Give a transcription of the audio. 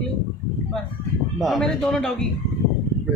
बस। और मेरे दोनों डॉगी।